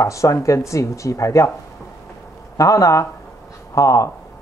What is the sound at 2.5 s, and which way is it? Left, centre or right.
Speech, left.